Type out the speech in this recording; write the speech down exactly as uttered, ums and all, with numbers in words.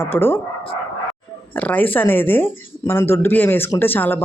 అప్పుడు రైస్ అనేది మనం దొడ్డు బియ్యం వేసుకుంటే చాలా.